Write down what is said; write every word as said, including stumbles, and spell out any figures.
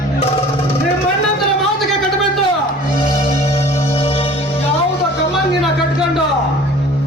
ನಿಮ್ಮ ಅಣ್ಣಂತರ ಮಾತಿಗೆ ಕಟ್ಟಬಿದ್ದು ಯಾವುದೋ ಕಮ್ಮಂಗಿನ ಕಟ್ಕೊಂಡು.